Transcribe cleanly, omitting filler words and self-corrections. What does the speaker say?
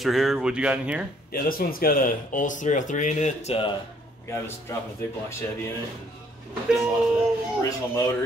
Here, what you got in here? Yeah, this one's got a Olds 303 in it. The guy was dropping a big block Chevy in it. And didn't want the original motor.